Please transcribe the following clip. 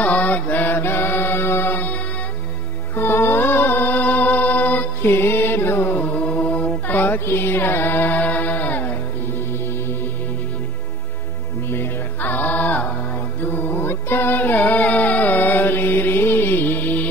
Dana Kheno Pakirari Mirkhadu Tarariri.